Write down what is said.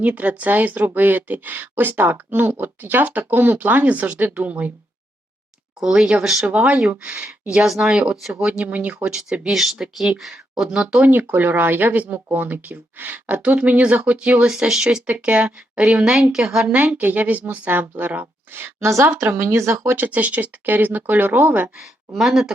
Треба це зробити. Ось так. Ну, от я в такому плані завжди думаю. Коли я вишиваю, я знаю, от сьогодні мені хочеться більш такі однотонні кольори, я візьму коників. А тут мені захотілося щось таке рівненьке, гарненьке, я візьму семплера. На завтра мені захочеться щось таке різнокольорове, в мене